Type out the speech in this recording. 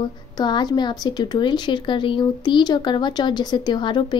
तो आज मैं आपसे ट्यूटोरियल शेयर कर रही हूँ तीज और करवा चौथ जैसे त्योहारों पे।